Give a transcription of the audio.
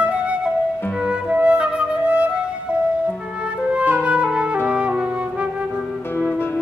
(no speech)